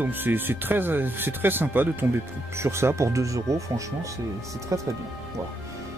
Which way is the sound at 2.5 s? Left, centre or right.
Right.